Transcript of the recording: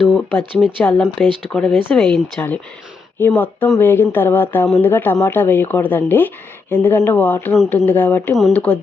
పచ్చిమిర్చి అల్లం పేస్ట్ కూడా వేసి వేయించాలి. ఈ మొత్తం వేగిన తర్వాత ముందుగా టమాటా వేయకూడదండి, ఎందుకంటే వాటర్ ఉంటుంది కాబట్టి ముందు.